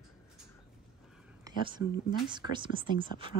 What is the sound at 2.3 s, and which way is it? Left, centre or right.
Speech, centre.